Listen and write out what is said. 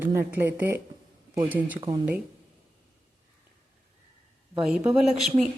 కుదిరినట్లయితే పూజించుకోండి. Vaibhav Lakshmi.